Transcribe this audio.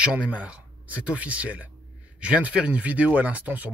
J'en ai marre, c'est officiel. Je viens de faire une vidéo à l'instant sur